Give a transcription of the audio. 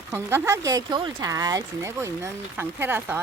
건강하게 겨울 잘 지내고 있는 상태라서.